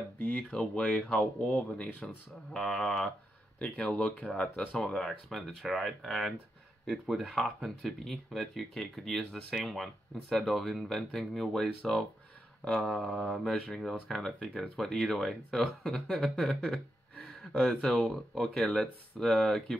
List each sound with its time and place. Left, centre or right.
0.2 s speech: left
0.5 s speech: centre
1.4 s speech: left
2.5 s speech: centre
3.5 s speech: centre
17.3 s gasp: centre
17.6 s speech: centre